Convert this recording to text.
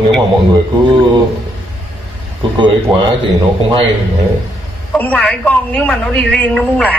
Nếu mà mọi người cứ ấy quá thì nó không hay đấy. Không phải con, nếu mà nó đi riêng nó muốn làm.